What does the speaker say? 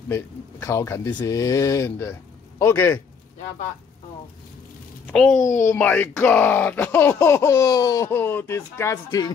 未靠近啲先。OK。 28，哦。 Oh my God! Disgusting!